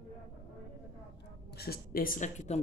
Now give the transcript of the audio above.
Esse daqui também.